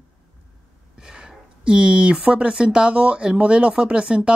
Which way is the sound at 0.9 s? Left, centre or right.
Centre.